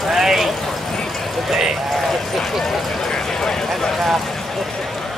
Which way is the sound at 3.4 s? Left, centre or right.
Centre.